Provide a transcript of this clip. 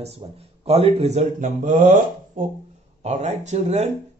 1. Call it result number 4. All right, children.